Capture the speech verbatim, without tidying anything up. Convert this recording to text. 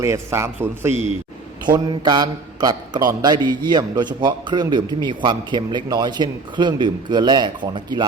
รด สามศูนย์สี่ ทนการกัดกร่อนได้ดีเยี่ยม โดยเฉพาะเครื่องดื่มที่มีความเค็มเล็กน้อย เช่นเครื่องดื่มเกลือแร่ของนักกีฬา